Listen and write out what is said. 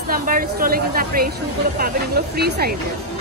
Number স্টলে কিন্তু আপনারা এই শুগুলো পাবেন, এগুলো ফ্রি সাইজের।